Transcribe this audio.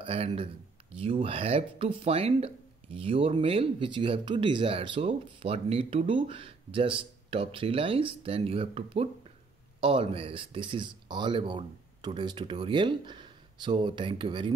And you have to find your mail which you have to desire. So what need to do, just top three lines, then you have to put all mails. This is all about today's tutorial. So thank you very much.